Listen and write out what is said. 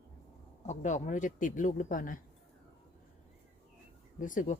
ออกดอกไม่รู้จะติดลูกหรือเปล่านะ รู้สึกว่า